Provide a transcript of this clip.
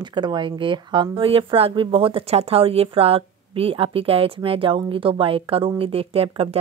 करवाएंगे हम। तो ये फ्रॉक भी बहुत अच्छा था और ये फ्रॉक भी आप ही कह रहे थे मैं जाऊंगी तो बाय करूंगी। देखते हैं अब कब।